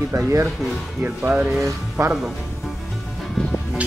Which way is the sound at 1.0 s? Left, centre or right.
Right.